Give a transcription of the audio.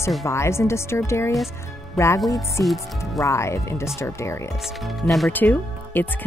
Survives in disturbed areas, ragweed seeds thrive in disturbed areas. Number two, it's